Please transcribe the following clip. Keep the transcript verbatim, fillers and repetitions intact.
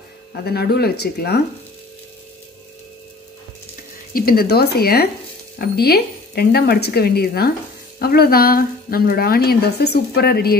அதை நடுவில் வச்சுக்கலாம். இப்போ இந்த தோசையை அப்படியே ரெண்டாக மடிச்சுக்க வேண்டியதுதான். அவ்வளோதான், நம்மளோட ஆனியன் தோசை சூப்பராக ரெடி.